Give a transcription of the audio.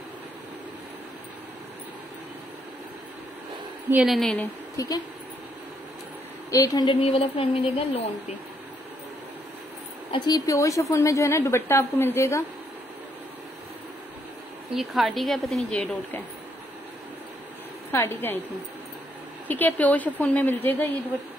ये ले लें, ठीक है। 800 में ये वाला फ्रेंड मिलेगा लोन पे। अच्छा, ये प्योर शिफॉन में जो है ना दुपट्टा आपको मिल जाएगा। ये खाड़ी का है, पता नहीं जे डॉट का है, खाड़ी का I think, ठीक है। प्योर शिफॉन में मिल जाएगा ये दुपट्टा।